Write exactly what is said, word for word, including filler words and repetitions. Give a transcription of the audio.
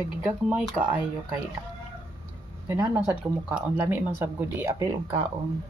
Gigagmay kaayo kay ganahan man sad ko mukaon, lami man sad gud iapil og kaon.